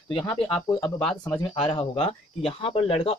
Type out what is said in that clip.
तो यहाँ पे आपको अब बात समझ में आ रहा होगा कि यहाँ पर लड़का।